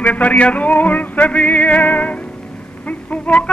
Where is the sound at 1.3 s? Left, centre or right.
Left.